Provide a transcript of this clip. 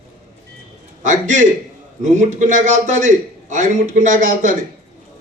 అగ్గి నువ్వు ముట్టుకున్నా కాలుతుంది, ఆయన ముట్టుకున్నా కాలుతుంది.